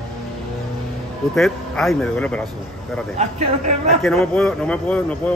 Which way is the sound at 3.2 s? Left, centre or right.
Right.